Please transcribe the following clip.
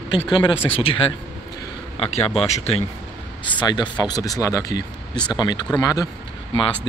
Tem câmera, sensor de ré. Aqui abaixo tem saída falsa desse lado aqui de escapamento cromada, mas